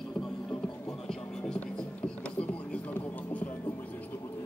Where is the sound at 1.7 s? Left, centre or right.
Centre.